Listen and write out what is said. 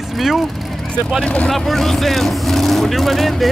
Mil, você pode comprar por 200. O Nil vai vender.